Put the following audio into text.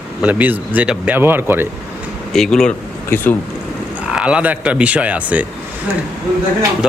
মানে বীজ যেটা ব্যবহার করে, এইগুলোর কিছু আলাদা একটা বিষয় আছে।